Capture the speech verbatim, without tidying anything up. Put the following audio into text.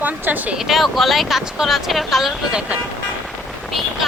পঞ্চাশে। এটা গলায় কাজ করা আছে। এটার কালারগুলো দেখান, পিঙ্ক।